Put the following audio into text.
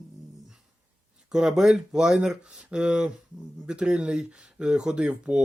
Корабель, лайнер вітрильний ходив по